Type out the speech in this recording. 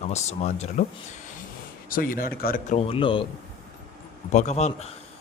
నమస్సుమాంజలు. So ఈనాటి కార్యక్రమంలో భగవాన్